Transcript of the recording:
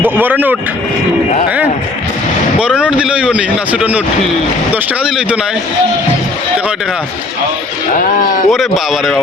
বড় নোট, হ্যাঁ, বড় নোট দিলে হইব নি না ছোট নোট? 10 টাকা দিলে হইতো নাই? দেখো টাকা। ওরে বাবা রে বাবা।